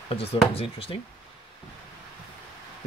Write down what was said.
I just thought it was interesting.